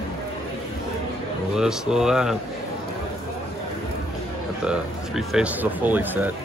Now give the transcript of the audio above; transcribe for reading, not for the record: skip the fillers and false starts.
A little this, a little that. Got the Three Faces of Foley set.